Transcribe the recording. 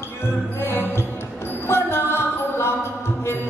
ยืนเพ่ง เมื่อนางเขาหลับเห็น